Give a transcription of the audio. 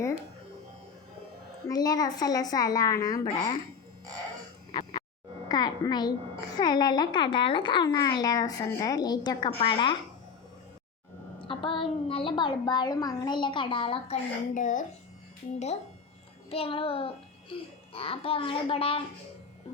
നല്ല രസമുള്ള സ്ഥലമാണ് ഇവിടെ. സ്ഥലമല്ല, കടകൾ കാണാൻ നല്ല രസമുണ്ട്, ലൈറ്റൊക്കെ പാടെ. അപ്പോൾ നല്ല ബൾബുകളും അങ്ങനെയുള്ള കടകളൊക്കെ ഉണ്ട്. അപ്പോൾ ഞങ്ങളിവിടെ.